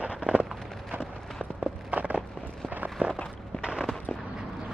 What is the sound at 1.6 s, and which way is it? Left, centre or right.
Run, right.